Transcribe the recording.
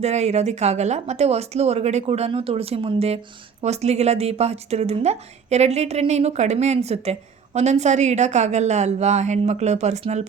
ಇರೋದಕ್ಕಾಗಲ್ಲ. ಮತ್ತು ಹೊಸ್ಲು ಹೊರಗಡೆ ಕೂಡ ತುಳಸಿ ಮುಂದೆ ಹೊಸ್ಲಿಗೆಲ್ಲ ದೀಪ ಹಚ್ತಿರೋದ್ರಿಂದ 2 ಲೀಟ್ರ್ ಎಣ್ಣೆ ಇನ್ನೂ ಕಡಿಮೆ ಅನಿಸುತ್ತೆ. ಒಂದೊಂದು ಸಾರಿ ಇಡೋಕ್ಕಾಗಲ್ಲ ಅಲ್ವಾ, ಹೆಣ್ಮಕ್ಳು ಪರ್ಸ್ನಲ್.